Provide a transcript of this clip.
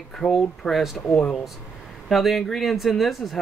Cold pressed oils. Now the ingredients in this is